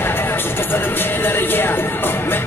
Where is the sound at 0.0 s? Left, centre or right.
Left.